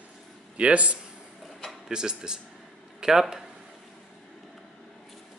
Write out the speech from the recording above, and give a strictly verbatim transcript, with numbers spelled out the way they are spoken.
Yes, this is this cap.